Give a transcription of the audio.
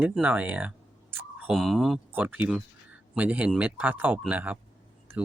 นิดหน่อยอ่ะ ผมกดพิมพ์เหมือนจะเห็นเม็ดพระศพนะครับ